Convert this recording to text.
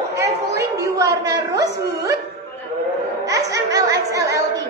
Evelyn di warna rosewood, SML XL.